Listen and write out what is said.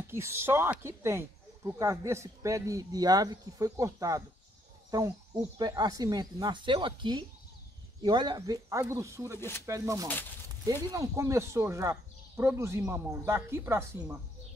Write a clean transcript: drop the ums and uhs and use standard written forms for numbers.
Que só aqui tem, por causa desse pé de árvore que foi cortado. Então, a semente nasceu aqui e olha a grossura desse pé de mamão. Ele não começou já a produzir mamão daqui para cima.